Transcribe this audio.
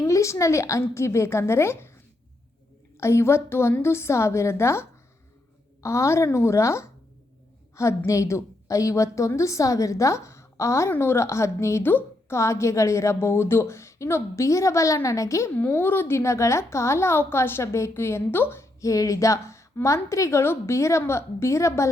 ಇಂಗ್ಲೀಷ್ನಲ್ಲಿ ಅಂಕಿ ಬೇಕಂದರೆ 51,615, 51,615 ಕಾಗೆಗಳಿರಬಹುದು. ಇನ್ನು ಬೀರಬಲ ನನಗೆ 3 ದಿನಗಳ ಕಾಲ ಅವಕಾಶ ಬೇಕು ಎಂದು ಹೇಳಿದ. ಮಂತ್ರಿಗಳು ಬೀರಬಲ.